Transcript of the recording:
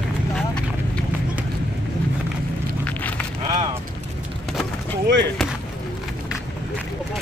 อ้าว อุ้ย